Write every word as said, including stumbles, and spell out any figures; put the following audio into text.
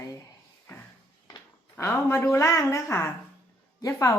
ค่ะ เอามาดูล่างนะค่ะ อย่าเฝ้า